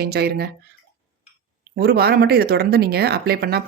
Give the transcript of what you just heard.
Change ஆயிருங்க. ஒரு வாரம் மட்டும் இதை தொடர்ந்து நீங்கள் அப்ளை பண்ணால்.